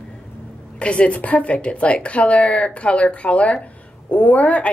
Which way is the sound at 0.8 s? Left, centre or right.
Left.